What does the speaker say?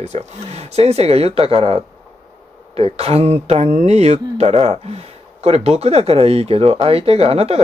ですよ。先生が言ったからって簡単に言ったら、これ僕だからいいけど、相手があなたが。